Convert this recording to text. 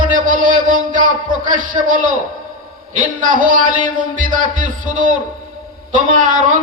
বলো এবং যা প্রকাশ্যে বলো, ইন্নাহু আলিমুম বিযাতিস সুদূর, তোমার।